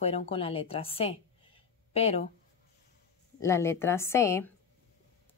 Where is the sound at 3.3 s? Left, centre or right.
Centre.